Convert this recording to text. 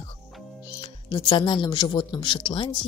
Национальным животным Шотландии.